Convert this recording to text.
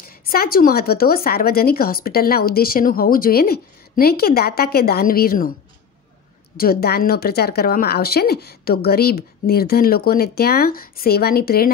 સાચું મહત્વ તો સાર્વજનિક હોસ્પિટલના ઉદ્દેશ્યનું હોવું જોઈએ ને, નહીં કે દાતા કે દાનવીરનું. જો દાનનો પ્રચાર કરવામાં આવશે ને તો ગરીબ નિર્ધન લોકોને ત્યાં સેવાની પ્રેરણા.